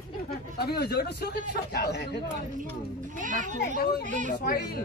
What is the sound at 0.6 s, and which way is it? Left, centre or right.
Speech, left.